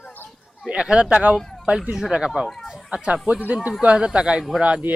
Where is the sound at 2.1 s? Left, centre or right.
Right.